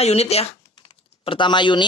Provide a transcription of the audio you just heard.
Unit ya. Pertama unit.